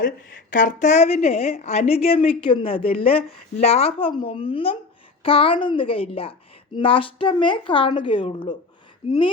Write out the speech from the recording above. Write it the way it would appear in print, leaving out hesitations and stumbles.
കർത്താവിനെ അനുഗമിക്കുന്നതിൽ ലാഭമൊന്നും കാണുകയില്ല, നഷ്ടമേ കാണുകയുള്ളൂ. നീ.